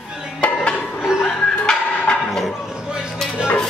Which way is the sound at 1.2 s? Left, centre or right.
Centre.